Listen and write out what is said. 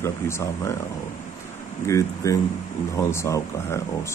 रफ़ी साहब हैं और गीत प्रेम धवन साहब का है और।